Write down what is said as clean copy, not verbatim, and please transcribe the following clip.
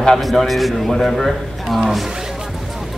Haven't donated or whatever.